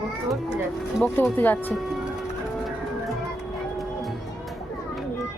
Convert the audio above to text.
বকতে বকতে যাচ্ছে।